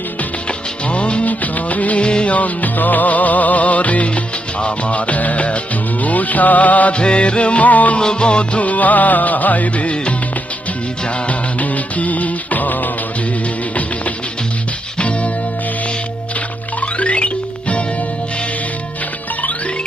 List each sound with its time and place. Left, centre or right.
0.9 s music: left
1.3 s music of bollywood: left
2.0 s music of bollywood: left
2.3 s music: left
6.9 s music: left
7.9 s music: left
8.6 s music: left
11.3 s music: left
14.9 s music: left
16.8 s music: left